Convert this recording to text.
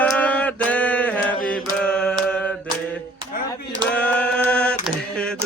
Birthday, Happy birthday, Happy birthday.